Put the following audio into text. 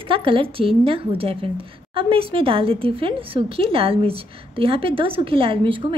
इसका colour change ना हो जाए फ्रेंड। अब मैं इसमें डाल देती हूँ फ्रेंड सूखी लाल मिर्च। तो यहाँ पे 2 सूखी लाल मिर्च को मैं